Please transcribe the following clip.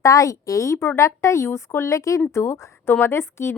তাই এই প্রোডাক্টটা ইউজ করলে কিন্তু তোমাদের স্কিন।